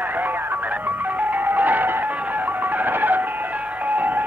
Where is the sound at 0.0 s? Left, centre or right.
Right.